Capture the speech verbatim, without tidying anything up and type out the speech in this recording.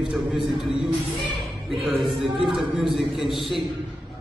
Gift of music to the youth, because the gift of music can shape.